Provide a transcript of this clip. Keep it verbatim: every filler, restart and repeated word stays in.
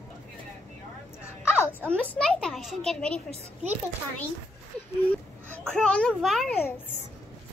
Oh, it's almost nighttime. I should get ready for sleeping time. Coronavirus.